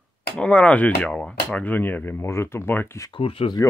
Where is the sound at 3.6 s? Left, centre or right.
Left.